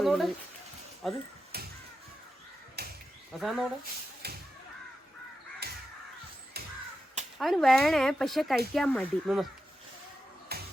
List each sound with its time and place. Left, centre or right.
0.0 s a sound: centre
1.0 s speech: centre
1.5 s a sound: right
2.8 s a sound: right
3.4 s speech: centre
4.2 s speech: right
5.6 s crow: right
7.3 s speech: centre
10.5 s music: right